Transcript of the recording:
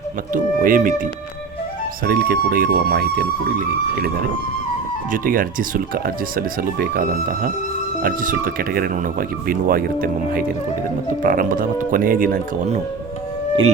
ಮತ್ತು ವಯೋಮಿತಿ ಸಡಿಲಿಕೆ ಕೂಡ ಇರುವ ಮಾಹಿತಿಯನ್ನು ಕೂಡ ಇಲ್ಲಿ ಹೇಳಿದ್ದಾರೆ. ಜೊತೆಗೆ ಅರ್ಜಿ ಶುಲ್ಕ, ಅರ್ಜಿ ಸಲ್ಲಿಸಲು ಬೇಕಾದಂತಹ ಅರ್ಜಿ ಶುಲ್ಕ ಕೆಟಗರಿ ಅನುಗುಣವಾಗಿ ಭಿನ್ನವಾಗಿರುತ್ತೆ ಎಂಬ ಮಾಹಿತಿಯನ್ನು ಕೊಟ್ಟಿದ್ದಾರೆ. ಮತ್ತು ಪ್ರಾರಂಭದ ಮತ್ತು ಕೊನೆಯ ದಿನಾಂಕವನ್ನು ಇಲ್ಲಿ.